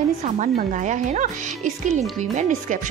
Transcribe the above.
मैंने सामान मंगाया है ना, इसकी लिंक भी मैं डिस्क्रिप्शन।